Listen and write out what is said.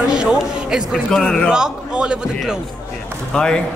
Show is going to rock all over the globe. Hi.